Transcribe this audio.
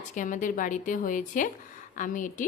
আজকে আমাদের বাড়িতে হয়েছে, আমি এটি।